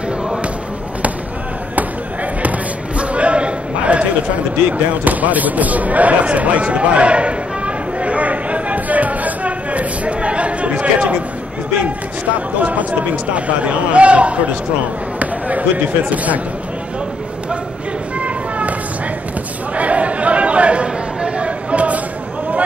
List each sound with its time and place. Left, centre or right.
3.0 s a sound: right
5.0 s basketball bounce: right
12.5 s a man's voice: right
13.9 s a man's voice: right
15.1 s basketball bounce: right
18.2 s a sound: right
19.7 s chatter: right